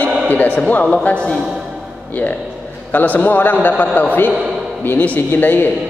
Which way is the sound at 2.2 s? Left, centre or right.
Left.